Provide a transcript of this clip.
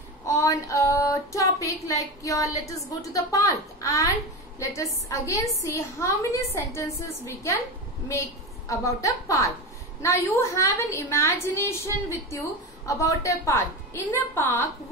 On a topic like your let us go to the park, and let us again see how many sentences we can make about a park. Now you have an imagination with you about a park. In a park,